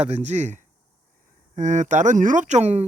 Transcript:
라든지 다른 유럽종.